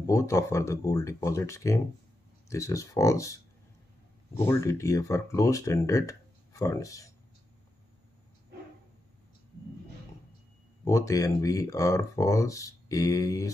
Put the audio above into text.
Both offer the gold deposit scheme. This is false. Gold ETF are closed-ended funds. Both A and B are false. A is